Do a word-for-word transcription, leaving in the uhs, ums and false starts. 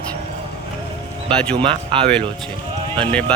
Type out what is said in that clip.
બાજુમાં આવેલો છે અને.